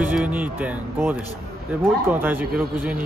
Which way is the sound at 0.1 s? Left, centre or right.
Centre.